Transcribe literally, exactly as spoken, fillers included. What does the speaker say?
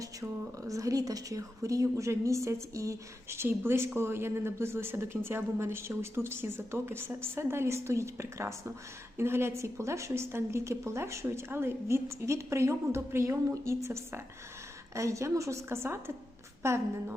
Що взагалі те, що я хворію уже місяць і ще й близько я не наблизилася до кінця, бо в мене ще ось тут всі затоки, все, все далі стоїть прекрасно. Інгаляції полегшують стан, ліки полегшують, але від, від прийому до прийому і це все. Я можу сказати впевнено,